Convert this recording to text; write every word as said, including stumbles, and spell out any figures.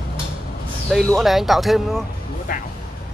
Đây lũa này anh tạo thêm đúng không? Lũa tạo.